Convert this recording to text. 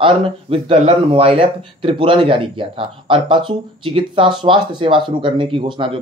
Earn with the learn mobile app Tripura ने जारी किया था। और पशु चिकित्सा स्वास्थ्य सेवा शुरू करने की घोषणा जो